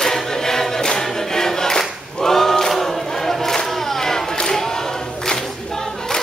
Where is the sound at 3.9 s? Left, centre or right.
Centre.